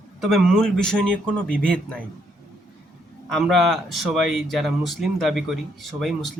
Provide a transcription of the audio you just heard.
তবে মূল বিষয় নিয়ে কোনো বিভেদ নাই। আমরা সবাই যারা মুসলিম দাবি করি, সবাই মুসলিম।